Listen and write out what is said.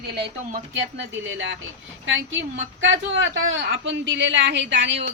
दिलाय तो मक्यातनं दिलेला आहे, कारण की मक्का जो आता आपण दिलेला आहे दाणे.